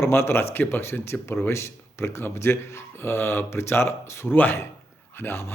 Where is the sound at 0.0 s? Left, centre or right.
Left.